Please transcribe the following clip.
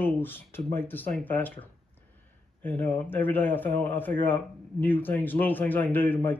Tools to make this thing faster. And every day I figure out new things, little things I can do to make